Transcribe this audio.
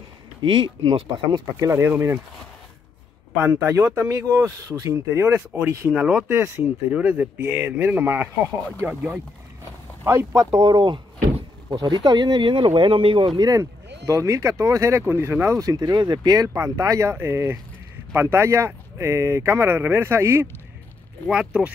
Y nos pasamos para aquel Laredo, miren. Pantallota, amigos, sus interiores originalotes, interiores de piel. Miren nomás. Ay, ay, ay. Ay, patoro. Pues ahorita viene lo bueno, amigos. Miren, 2014, aire acondicionado, sus interiores de piel, pantalla, cámara de reversa y 4.